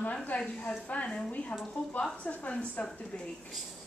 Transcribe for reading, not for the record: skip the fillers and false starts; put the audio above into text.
I'm glad you had fun, and we have a whole box of fun stuff to bake.